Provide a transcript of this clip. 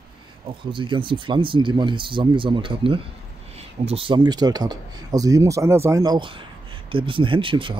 Auch so die ganzen Pflanzen, die man hier zusammengesammelt hat, ne? Und so zusammengestellt hat. Also hier muss einer sein, auch der ein bisschen Händchen für hat.